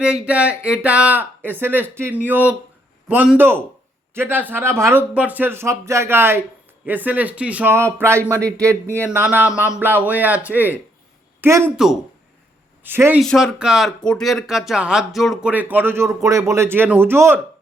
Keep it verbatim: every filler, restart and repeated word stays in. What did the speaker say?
এইটা এটা এসএলএসটি নিয়োগ বন্ধ, যেটা সারা ভারতবর্ষের সব জায়গায় এসএলএসটি সহ প্রাইমারি টেট নিয়ে নানা মামলা হয়ে আছে। কিন্তু সেই সরকার কোর্টের কাছে হাত জোড় করে, করজোড় করে বলেছেন, হুজুর।